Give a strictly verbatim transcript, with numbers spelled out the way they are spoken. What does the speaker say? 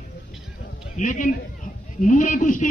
लेकिन नूरा कुश्ती।